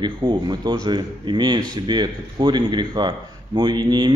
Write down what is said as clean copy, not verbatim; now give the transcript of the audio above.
Греху. Мы тоже имеем в себе этот корень греха, но и не